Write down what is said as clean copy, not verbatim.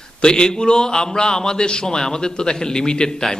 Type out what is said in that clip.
তো এগুলো আমরা আমাদের সময়, আমাদের তো দেখেন লিমিটেড টাইম।